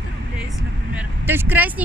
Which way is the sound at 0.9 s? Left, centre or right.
Centre.